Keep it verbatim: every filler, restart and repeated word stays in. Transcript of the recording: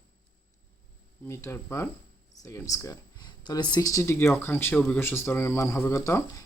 Metre per second square. তাহলে sixty degree অক্ষাংশে অভিকর্ষ ত্বরণের মান হবে কত?